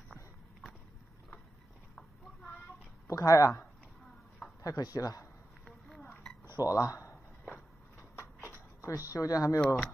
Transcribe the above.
不开啊，太可惜了，锁了。这个洗手间还没有。